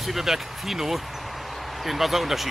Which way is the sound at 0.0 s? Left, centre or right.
Centre.